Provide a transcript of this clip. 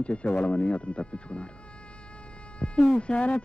చేసేవాళ్ళమని అతను తప్పించుకున్నాడు. ఈసారి.